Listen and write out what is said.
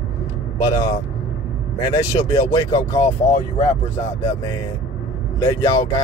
But, man, that should be a wake-up call for all you rappers out there, man. Letting y'all guys.